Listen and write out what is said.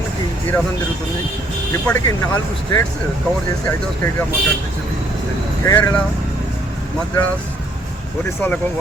ఈ రథం తిరుగుతుంది. ఇప్పటికీ 4 స్టేట్స్ కవర్ చేసి 5వ స్టేట్గా మాకు కనిపించింది. కేరళ, మద్రాస్, ఒరిస్సాలకు.